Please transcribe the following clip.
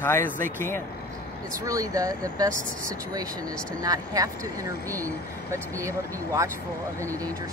High as they can. It's really the best situation is to not have to intervene, but to be able to be watchful of any danger.